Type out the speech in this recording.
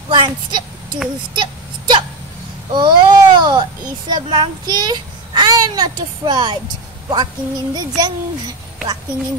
One step, two step, stop. Oh, is a monkey? I am not afraid. Walking in the jungle, walking in.